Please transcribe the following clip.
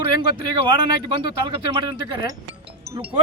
ಹೆಂಗ್ ಗೊತ್ತ್ರಿ, ಈಗ ವಾರ್ಡನ್ ಹಾಕಿ ಬಂದು ತಾಲೂಕು ಆಫೀಸರ್ ಮಾಡಿದಂತ ಕರೆ.